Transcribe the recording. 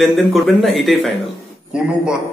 লেনদেন করবেন না, এটাই ফাইনাল। কোনো।